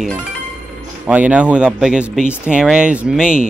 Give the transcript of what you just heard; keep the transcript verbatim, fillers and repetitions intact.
Well, you know who the biggest beast here is? Me.